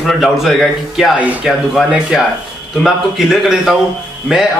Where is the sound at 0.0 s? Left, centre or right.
Centre.